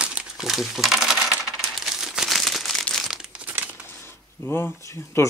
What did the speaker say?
Сколько их тут? 2, 3. Тоже.